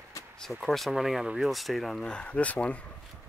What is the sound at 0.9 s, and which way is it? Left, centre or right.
Speech, centre.